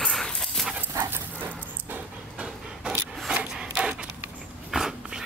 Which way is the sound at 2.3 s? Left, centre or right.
Centre.